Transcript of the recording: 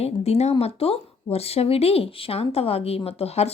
ದಿನ ಮತ್ತು ವರ್ಷವಿಡೀ ಶಾಂತವಾಗಿ ಮತ್ತು ಹರ್ಷ.